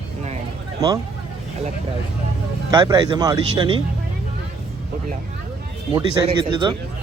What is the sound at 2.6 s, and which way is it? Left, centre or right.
Speech, centre.